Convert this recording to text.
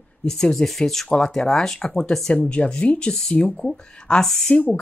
e seus efeitos colaterais, acontecer no dia 25, a 5